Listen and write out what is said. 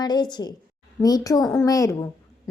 મળે છે. મીઠું ઉમેરવું.